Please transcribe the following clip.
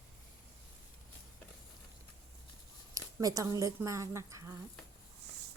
ไม่ต้องลึกมากนะคะ